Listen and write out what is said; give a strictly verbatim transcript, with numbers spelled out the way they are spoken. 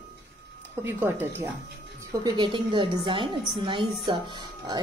Hope you got it. Yeah. Hope you're getting the design. It's nice. Uh, uh,